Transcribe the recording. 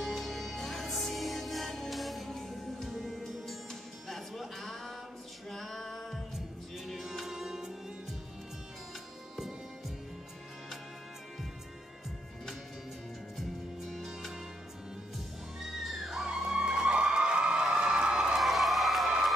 Not seeing that loving you. That's what I was trying to do.